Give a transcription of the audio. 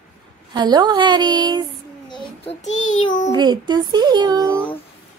Hello Harris. Great to see you. Great to see you.